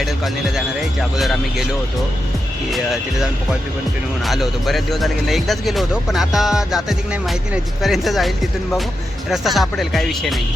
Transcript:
कॉलनीला जाणार आहे. याच्या अगोदर आम्ही गेलो होतो की तिथे जाऊन कॉफी पण पिऊन आलो होतो. बऱ्याच दिवस झाले गेलो, एकदाच गेलो होतो, पण आता जाता की नाही माहिती नाही. जिथपर्यंत जाईल तिथून बघू, रस्ता सापडेल, काही विषय नाही.